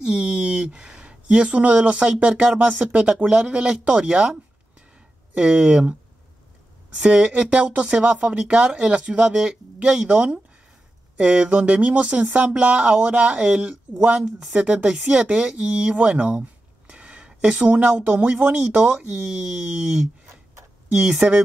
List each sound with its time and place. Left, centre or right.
0.0 s speech: centre
7.0 s speech: right